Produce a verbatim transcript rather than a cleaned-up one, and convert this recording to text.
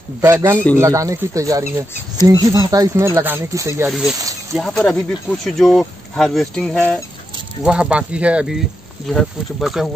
बैगन लगाने की तैयारी है, सिंघी भाटा इसमें लगाने की तैयारी है। यहाँ पर अभी भी कुछ जो हार्वेस्टिंग है वह बाकी है, अभी जो है कुछ बचा हुआ।